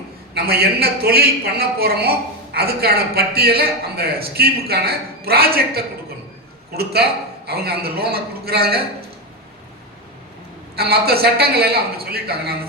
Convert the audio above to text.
நம்ம என்ன தொழில் பண்ண போகிறோமோ அதுக்கான பட்டியலை, அந்த ஸ்கீமுக்கான ப்ராஜெக்டை கொடுக்கணும். கொடுத்தா அவங்க அந்த லோனை கொடுக்குறாங்க. மற்ற சட்டங்கள் எல்லாம் அவங்க சொல்லிட்டாங்க. நான் அந்த